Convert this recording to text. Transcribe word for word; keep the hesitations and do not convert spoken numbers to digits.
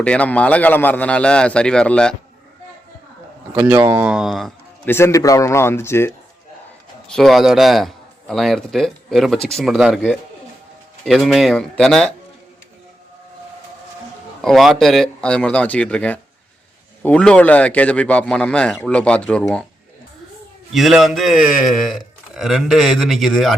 ஏன்னா மழை காலமாக இருந்தனால சரி வரல, கொஞ்சம் டிசென்ட்ரி ப்ராப்ளம்லாம் வந்துச்சு. ஸோ அதோட அதெல்லாம் எடுத்துகிட்டு வெறும் இப்போ சிக்ஸ் மட்டும் தான் இருக்குது. எதுவுமே தெனை வாட்டரு அது மாதிரி தான் வச்சுக்கிட்டு இருக்கேன். உள்ளே உள்ள கேஜை போய் பார்ப்போமா? நம்ம உள்ளே பார்த்துட்டு வருவோம். இதில் வந்து ரெண்டு இது நிற்கிது.